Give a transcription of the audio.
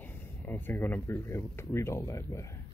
I don't think I'm gonna be able to read all that, but.